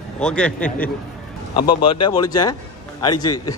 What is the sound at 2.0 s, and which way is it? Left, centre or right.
Speech, centre.